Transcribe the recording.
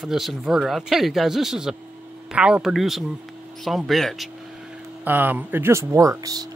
For this inverter. I'll tell you guys, this is a power producing some bitch. It just works.